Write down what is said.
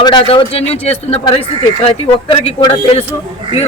ఆవిడ దౌర్జన్యం చేస్తున్న పరిస్థితి ప్రతి ఒక్కరికి కూడా తెలుసు. ఈ